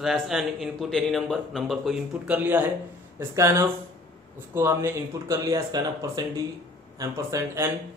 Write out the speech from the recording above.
/n input any number, number को input कर लिया है। स्कैनफ उसको हमने इनपुट कर लिया, scanf %d ampersand n।